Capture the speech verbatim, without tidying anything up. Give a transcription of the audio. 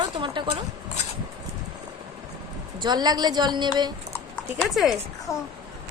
তোমারটা করো। জল লাগলে জল নেবে, ঠিক আছে?